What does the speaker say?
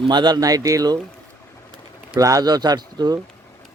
Mother నైటీలు, palazzo shirts.